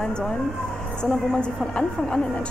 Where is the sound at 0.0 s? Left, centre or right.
Centre.